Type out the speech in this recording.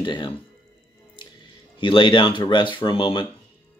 To him. He lay down to rest for a moment.